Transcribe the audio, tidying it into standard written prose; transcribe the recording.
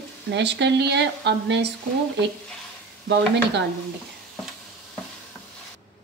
Mash कर लिया है। अब मैं इसको एक बाउल में निकाल लूँगी।